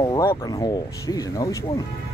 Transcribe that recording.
Rocking horse. He's a nice one.